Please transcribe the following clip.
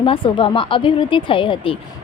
શોભામાં અભિવૃદ્ધિ થઈ હતી.